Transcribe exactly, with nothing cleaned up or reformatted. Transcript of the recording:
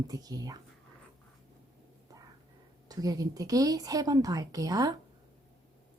긴뜨기예요. 두길긴뜨기 세 번 더 할게요.